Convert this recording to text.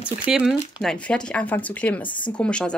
Zu kleben. Nein, fertig anfangen zu kleben. Es ist ein komischer Satz.